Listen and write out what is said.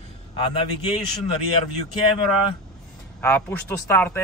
Navigation, rear view camera, push to start.